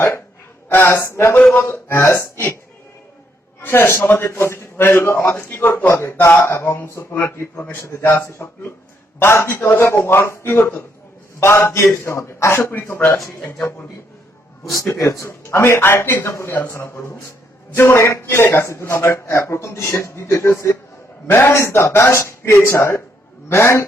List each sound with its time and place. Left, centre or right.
0.7 s a man's voice: left
1.4 s a man's voice: centre
1.6 s a man's voice: left
3.6 s a man's voice: left
14.9 s a man's voice: left
16.5 s a man's voice: left